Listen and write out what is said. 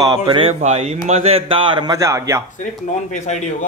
बाप रे भाई मजेदार, मजा आ गया। सिर्फ non face ID होगा।